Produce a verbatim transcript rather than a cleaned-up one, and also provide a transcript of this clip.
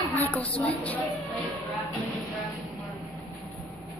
Michael Switch.